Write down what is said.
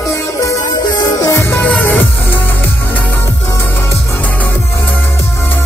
(no speech)